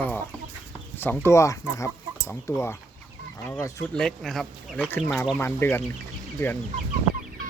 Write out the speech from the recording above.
2 ตัวนะครับ2ตัว แล้วก็ชุดเล็กนะครับ เล็กขึ้นมาประมาณเดือน